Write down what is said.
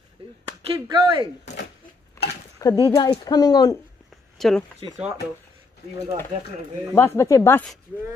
Keep going. Khadija is coming on. Chalo. She's smart though. Even though I definitely. Bas, bache, bas.